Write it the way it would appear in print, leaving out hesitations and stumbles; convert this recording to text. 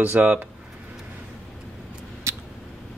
Up.